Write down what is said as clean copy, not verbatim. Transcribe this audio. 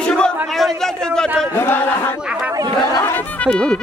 ሽቦ።